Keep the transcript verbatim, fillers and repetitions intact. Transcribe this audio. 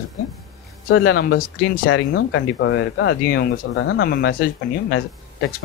இருக்குது. ஸோ இதில் நம்ம ஸ்க்ரீன் ஷேரிங்கும் கண்டிப்பாகவே இருக்குது. அதையும் இவங்க சொல்கிறாங்க. நம்ம மெசேஜ் பண்ணியும் மெச டெக்ஸ்ட்.